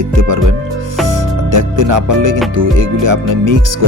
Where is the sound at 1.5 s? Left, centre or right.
Right.